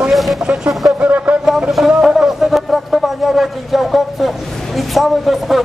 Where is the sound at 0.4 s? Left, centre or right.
Centre.